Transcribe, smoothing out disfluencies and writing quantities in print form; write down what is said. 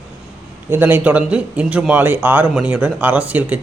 இதனைத் தொடர்ந்து இன்று மாலை 6 மணியுடன் அரசியல் கட்சி.